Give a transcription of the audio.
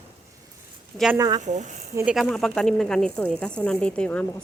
Diyan lang ako. Hindi ka makapagtanim ng ganito eh. Kaso nandito yung amo ko.